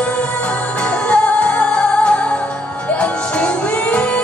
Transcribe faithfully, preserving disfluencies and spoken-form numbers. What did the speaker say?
Belong, and she will.